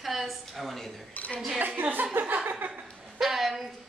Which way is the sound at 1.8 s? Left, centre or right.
Right.